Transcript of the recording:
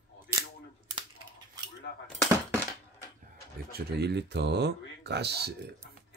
맥주를 1리터 가스.